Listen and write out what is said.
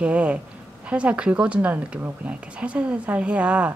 이렇게 살살 긁어준다는 느낌으로 그냥 이렇게 살살살살 해야.